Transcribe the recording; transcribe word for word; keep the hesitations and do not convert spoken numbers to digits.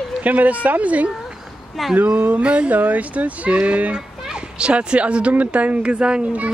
Können wir das zusammen singen? Nein. Blume leuchtet schön. Schatzi, also du mit deinem Gesang, du